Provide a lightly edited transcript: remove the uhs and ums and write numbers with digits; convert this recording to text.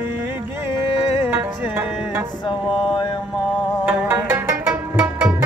چې څه وایم.